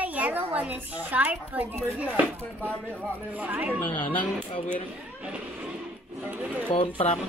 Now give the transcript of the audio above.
The yellow one is sharper than this one. ហ្នឹងអាហ្នឹងវាកូនប្រាប់។